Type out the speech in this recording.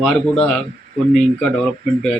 వారు కూడా కొన్ని ఇంకా డెవలప్మెంట్.